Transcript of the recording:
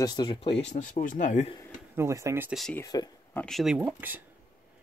Resistor's replaced, and I suppose now the only thing is to see if it actually works.